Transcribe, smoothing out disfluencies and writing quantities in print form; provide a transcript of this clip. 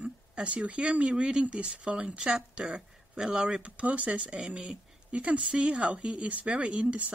As you hear me reading this following chapter, where Laurie proposes Amy, you can see how he is very indecisive.